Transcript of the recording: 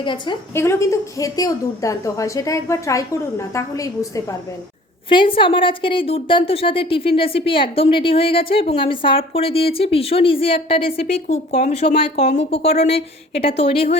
গেছে। এগুলো কিন্তু খেতেও দুর্দান্ত হয়, সেটা একবার ট্রাই করুন না, তাহলেই বুঝতে পারবেন। ফ্রেন্ডস, আমার আজকের এই দুর্দান্ত স্বাদের টিফিন রেসিপি একদম রেডি হয়ে গেছে এবং আমি সার্ভ করে দিয়েছি। ভীষণ ইজি একটা রেসিপি, খুব কম সময় কম উপকরণে এটা তৈরি হয়ে।